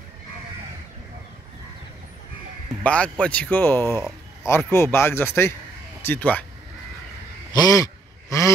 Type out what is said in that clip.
बाघ पछिको अर्को बाघ जस्तै चितुवा।